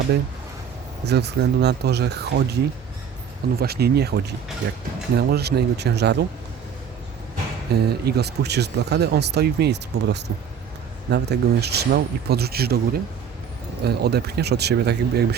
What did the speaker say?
Ze względu na to, że chodzi, on właśnie nie chodzi. Jak nie nałożysz na niego ciężaru i go spuścisz z blokady, on stoi w miejscu po prostu. Nawet jak go będziesz trzymał i podrzucisz do góry, odepchniesz od siebie, tak jakbyś